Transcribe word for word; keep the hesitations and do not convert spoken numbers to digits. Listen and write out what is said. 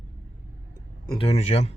Döneceğim.